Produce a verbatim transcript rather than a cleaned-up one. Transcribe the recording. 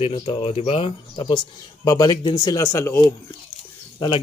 Din ito, oh, di ba? Tapos babalik din sila sa loob. Lalagyan.